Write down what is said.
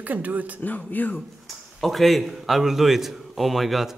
You can do it. No, you. Okay, I will do it. Oh my god.